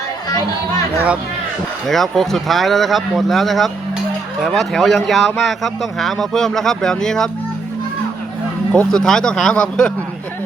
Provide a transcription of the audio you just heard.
นะครับ นะครับโคกสุดท้ายแล้วนะครับ หมดแล้วนะครับ แต่ว่าแถวยังยาวมากครับ ต้องหามาเพิ่มแล้วครับ แบบนี้ครับ โคกสุดท้ายต้องหามาเพิ่ม